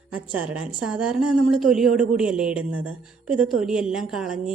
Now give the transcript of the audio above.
അച്ചാറിടാൻ. സാധാരണ നമ്മൾ തൊലിയോട് കൂടിയല്ലേ ഇടുന്നത്. അപ്പോൾ ഇത് തൊലിയെല്ലാം കളഞ്ഞ്.